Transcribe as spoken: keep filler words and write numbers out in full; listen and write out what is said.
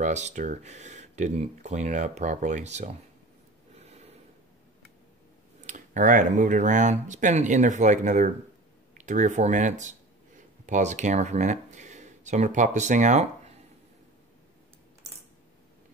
Rust or didn't clean it up properly. So, all right, I moved it around. It's been in there for like another three or four minutes. Pause the camera for a minute. So I'm gonna pop this thing out.